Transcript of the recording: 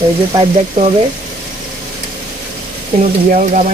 এই যে পাইপ দেখতে হবে, কিন্তু গিয়ার গামা।